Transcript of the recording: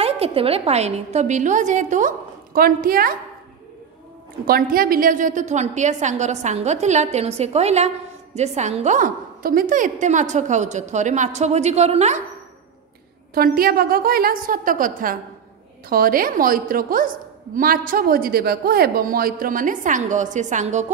କେତେବେଳେ ପାଏନି। ତ ବିଲୁଆ ଯେହେତୁ କଣ୍ଠିଆ ବିଲୁଆ ଯେହେତୁ ଥଣ୍ଟିଆ ସାଙ୍ଗର ସାଙ୍ଗ ଥିଲା, ତେଣୁ ସେ କହିଲା ଯେ ସାଙ୍ଗ, ତୁମେ ତ ଏତେ ମାଛ ଖାଉଛ, ଥରେ ମାଛ ଭୋଜି କରୁନା। ଥଣ୍ଟିଆ ବଗ କହିଲା, ସତ କଥା, ଥରେ ମୈତ୍ରକୁ ମାଛ ଭୋଜି ଦେବାକୁ ହେବ। ମୈତ୍ର ମାନେ ସାଙ୍ଗ, ସେ ସାଙ୍ଗକୁ।